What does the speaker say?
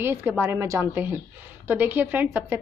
इसके बारे में जानते हैं। तो देखिए फ्रेंड्स, सबसे